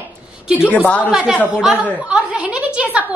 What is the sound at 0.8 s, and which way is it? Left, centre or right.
Speech, centre.